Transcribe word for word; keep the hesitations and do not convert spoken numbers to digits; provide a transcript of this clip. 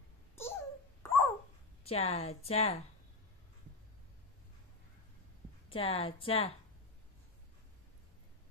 Cinco. Jaja. Jaja.